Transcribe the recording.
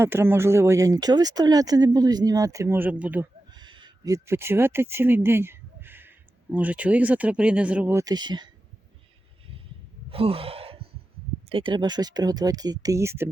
Завтра, можливо, я нічого виставляти не буду знімати, може, буду відпочивати цілий день. Може, чоловік завтра прийде з роботи ще. Фух. Та й треба щось приготувати, йти їсти.